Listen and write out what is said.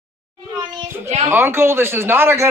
Uncle, this is not a good